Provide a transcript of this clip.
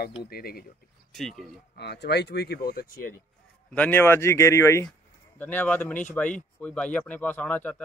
दूध दे देगी झोटी। ठीक है जी। हाँ, चवाई चुई की बहुत अच्छी है जी। धन्यवाद जी गैरी भाई। धन्यवाद मनीष भाई। कोई भाई अपने पास आना चाहता है।